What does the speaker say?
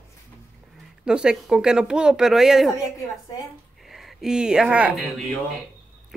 No sé con qué no pudo, pero ella dijo. No sabía qué iba a hacer. Y, ajá.